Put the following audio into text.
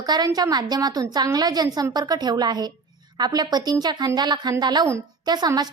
सहकाऱ्यांच्या माध्यमातून चांगला जनसंपर्क ठेवला आहे. आपल्या पतींच्या खांद्याला खांदा लावून त्या समाज.